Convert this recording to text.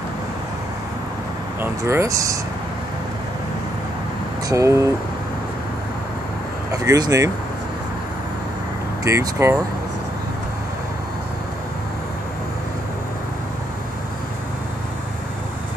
Andres, Cole, I forget his name, Gabe's car.